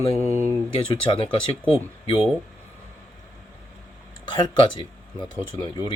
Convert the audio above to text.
게 좋지 않을까 싶고, 요 칼까지 하나 더 주는 요리.